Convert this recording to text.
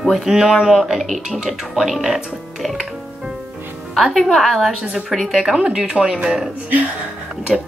with normal and 18 to 20 minutes with thick. I think my eyelashes are pretty thick. I'm gonna do 20 minutes. Dip